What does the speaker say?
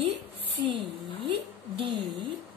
C, D.